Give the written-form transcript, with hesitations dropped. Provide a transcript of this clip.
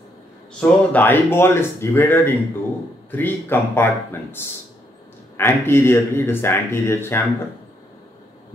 So the eyeball is divided into three compartments. Anteriorly it is anterior chamber.